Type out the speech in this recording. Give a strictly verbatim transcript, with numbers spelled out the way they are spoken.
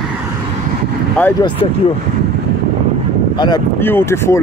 I just take you on a beautiful